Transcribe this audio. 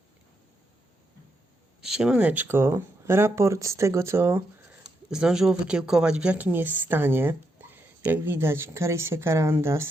Siemaneczko, raport z tego, co zdążyło wykiełkować, w jakim jest stanie. Jak widać, Caricia Carandas.